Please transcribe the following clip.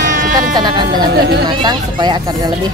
Kita rencanakan dengan lebih matang supaya acaranya lebih